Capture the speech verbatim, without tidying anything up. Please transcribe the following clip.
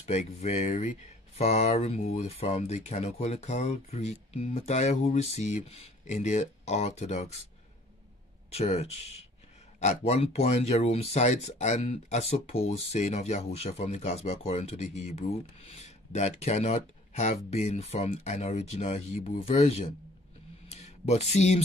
Very far removed from the canonical Greek Matthew received in the Orthodox Church. At one point, Jerome cites an, a supposed saying of Yahusha from the Gospel according to the Hebrew that cannot have been from an original Hebrew version, but seems